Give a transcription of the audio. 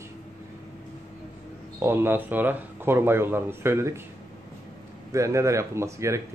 Ondan sonra koruma yollarını söyledik. Ve neler yapılması gerektiği.